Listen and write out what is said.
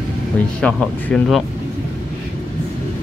微笑号区间车。